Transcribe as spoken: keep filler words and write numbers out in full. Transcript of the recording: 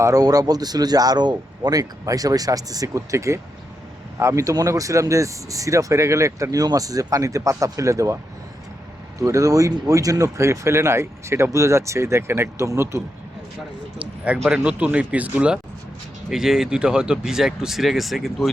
আরও ওরা বলতেছিল যে আরও অনেক ভাইসা ভাইসা আসতেছে থেকে। আমি তো মনে করছিলাম যে সিরা ফেরে গেলে একটা নিয়ম আছে যে পানিতে পাতা ফেলে দেওয়া, তো এটা তো ওই ওই জন্য ফেলে নাই, সেটা বোঝা যাচ্ছে। এই দেখেন একদম নতুন, একবারে নতুন এই পিসগুলা। এই যে এই দুইটা হয়তো ভিজা একটু ছিঁড়ে গেছে, কিন্তু ওই।